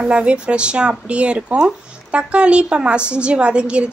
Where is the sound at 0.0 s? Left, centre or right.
Centre.